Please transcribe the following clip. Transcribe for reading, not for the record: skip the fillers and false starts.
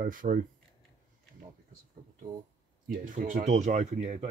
Go through. It might be because I've got the door. Yeah, it's because the doors are open, yeah, but.